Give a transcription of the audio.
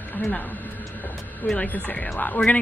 I don't know. We like this area a lot. We're gonna